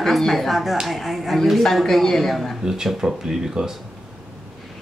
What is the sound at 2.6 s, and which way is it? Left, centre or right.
Speech, centre.